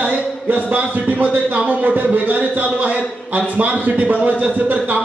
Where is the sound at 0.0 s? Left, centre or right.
Right.